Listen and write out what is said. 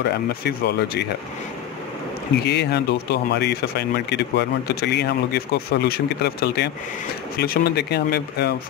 और MSc zoology है। ये हैं दोस्तों हमारी इस असाइनमेंट की रिक्वायरमेंट। तो चलिए हम लोग इसको सोल्यूशन की तरफ चलते हैं। सोल्यूशन में देखें, हमें।